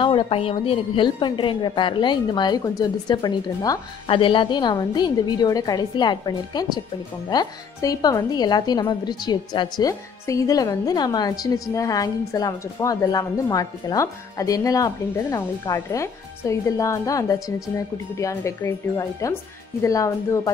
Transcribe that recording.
அண்ணாவோட பையன் வந்து எனக்கு ஹெல்ப் பண்ணுறேங்கிற பேரில் இந்த மாதிரி கொஞ்சம் டிஸ்டர்ப் பண்ணிட்டு இருந்தான். அது எல்லாத்தையும் நான் வந்து இந்த வீடியோட கடைசியில் ஆட் பண்ணியிருக்கேன், செக் பண்ணிக்கோங்க. ஸோ இப்போ வந்து எல்லாத்தையும் நம்ம விரித்து வச்சாச்சு. ஸோ இதில் வந்து நம்ம சின்ன சின்ன ஹேங்கிங்ஸ் எல்லாம் வச்சுருப்போம், அதெல்லாம் வந்து மாட்டிக்கலாம். அது என்னெல்லாம் அப்படின்றத நான் உங்களுக்கு காட்டுறேன். ஸோ இதெல்லாம் தான் அந்த சின்ன சின்ன குட்டி குட்டியான டெக்கரேட்டிவ் ஐட்டம்ஸ். இதெல்லாம் வந்து